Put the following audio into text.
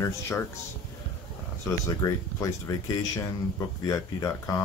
Nurse sharks. So this is a great place to vacation. BookVIP.com.